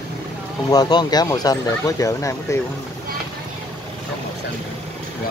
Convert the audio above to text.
Hôm qua có con cá màu xanh đẹp quá trời, nay mất tiêu. Có màu xanh.